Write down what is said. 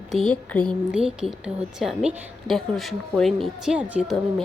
দিয়ে ক্রিম দিয়ে কেকটা হচ্ছে আমি ডেকোরেশন করে নিচ্ছি। আর যেহেতু আমি